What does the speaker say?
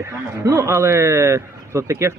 Ну, але до таких.